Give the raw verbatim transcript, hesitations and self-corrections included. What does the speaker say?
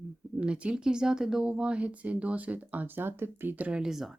Не тільки взяти до уваги цей досвід, а взяти під реалізацію.